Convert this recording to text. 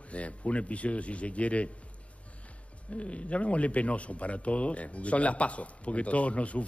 Bien. Fue un episodio, si se quiere, llamémosle penoso para todos. Son las PASO. Porque todos nos sufrimos.